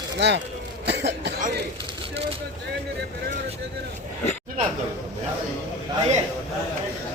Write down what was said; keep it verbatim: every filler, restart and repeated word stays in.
విజయవంతం చేయండి రేపు ఇరవై ఆరో తేదీన.